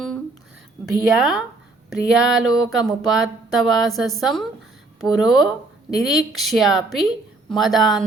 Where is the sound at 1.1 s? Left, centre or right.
Centre.